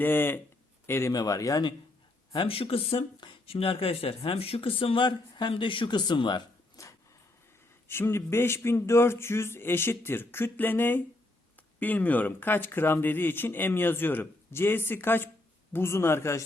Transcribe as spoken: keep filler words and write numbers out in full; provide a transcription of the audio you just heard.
L erime var. Yani hem şu kısım, şimdi arkadaşlar hem şu kısım var hem de şu kısım var. Şimdi beş bin dört yüz eşittir. Kütle ne? Bilmiyorum. Kaç gram dediği için M yazıyorum. C'si kaç buzun arkadaşlar?